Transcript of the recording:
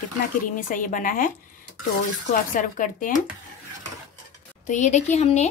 कितना क्रीमी सा ये बना है। तो इसको आप सर्व करते हैं। तो ये देखिए हमने